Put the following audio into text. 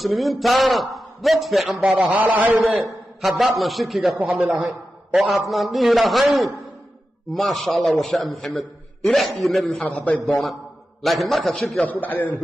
Muslimiintaana dad fiican baad ahaa lahayde haddaadnan shirkiga ku hadli lahayn oo aadnan dhihi lahayn maasha Allah washaa Maxamed, ilaah iyo Nebi Maxamed hadday doonaan. Laakiin markaad shirkigaas ku dhacdeen.